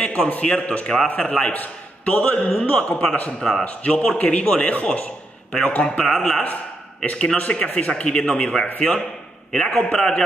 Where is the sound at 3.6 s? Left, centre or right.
Left.